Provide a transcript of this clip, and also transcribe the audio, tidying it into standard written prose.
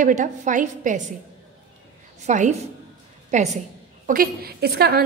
बेटा 5 पैसे, 5 पैसे। ओके, इसका।